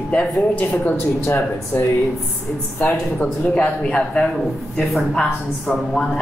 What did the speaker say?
They're very difficult to interpret, so it's very difficult to look at. We have very different patterns from one